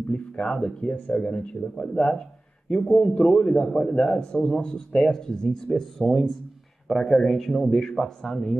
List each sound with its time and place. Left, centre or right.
0.1 s a man's voice: centre